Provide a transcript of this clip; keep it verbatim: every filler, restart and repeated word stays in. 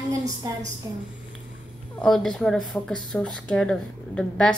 I'm gonna stand still. Oh, this motherfucker's so scared of the best.